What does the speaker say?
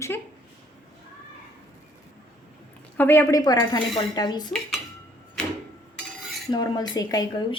છે. હવે આપણે પરાઠાને પલટાવીશું. નોર્મલ શેકાઈ ગયું.